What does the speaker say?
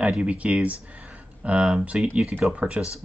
Add YubiKeys. So you could go purchase